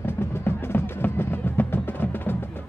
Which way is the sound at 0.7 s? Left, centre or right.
Left.